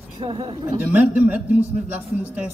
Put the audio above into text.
De merde, de merde, die muss mir lassen, muss.